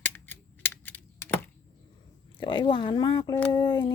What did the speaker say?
สวยหวานมากเลย